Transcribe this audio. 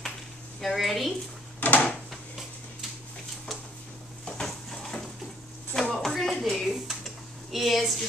Y'all ready? So what we're gonna do is you're